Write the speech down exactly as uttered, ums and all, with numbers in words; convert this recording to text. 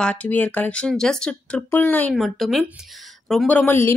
Party wear collection just triple nine மட்டுமே. ரொம்ப ரொம்ப.